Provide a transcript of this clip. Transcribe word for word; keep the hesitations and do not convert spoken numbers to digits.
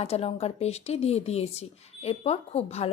কাঁচা লঙ্কার পেস্টটি দিয়ে দিয়েছি। এরপর খুব ভালো।